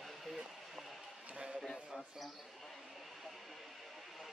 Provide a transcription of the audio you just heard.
ទៀត។